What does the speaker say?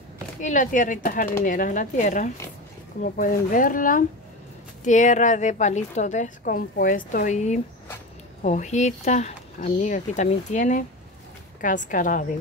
Y la tierrita jardinera, la tierra, como pueden verla, tierra de palito descompuesto y hojita. Amiga, aquí también tiene cáscara de